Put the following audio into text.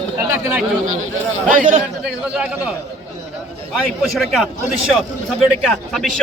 ডাকতে না একটু। 2500 টাকা, 2500, 26 টাকা, 2600।